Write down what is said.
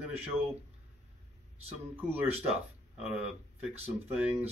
Going to show some cooler stuff, how to fix some things.